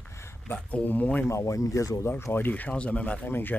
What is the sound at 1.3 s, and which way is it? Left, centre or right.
Speech, left.